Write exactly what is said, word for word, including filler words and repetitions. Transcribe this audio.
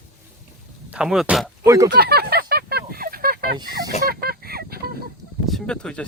다 모였다. 어이, 깜짝이야. 아이씨. 침 뱉어, 이 자식.